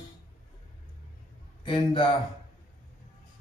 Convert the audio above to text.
In the